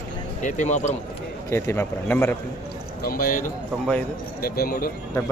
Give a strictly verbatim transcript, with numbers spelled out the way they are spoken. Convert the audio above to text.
కేతిమాపురం. కేతిమాపురం. Number చెప్పండి. తొంభై ఐదు. తొంభై ఐదు. డెబ్బై మూడు. డెబ్బై.